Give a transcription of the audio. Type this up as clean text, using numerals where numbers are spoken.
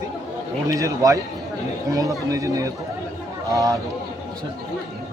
ওর নিজের ওয়াইফ কমলদা তো নিজে নিহত, আর সে।